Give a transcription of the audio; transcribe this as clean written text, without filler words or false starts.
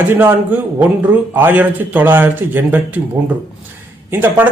14/1/1983. இந்த படத்தை.